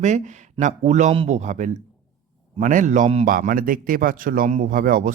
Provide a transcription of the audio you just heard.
না উলম্বভাবে, মানে লম্বা, মানে দেখতেই পাচ্ছ লম্বভাবে।